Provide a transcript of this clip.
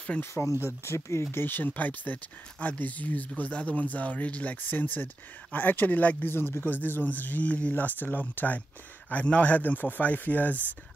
Different from the drip irrigation pipes that others use, because the other ones are already like censored. I actually like these ones because these ones really last a long time. I've now had them for 5 years.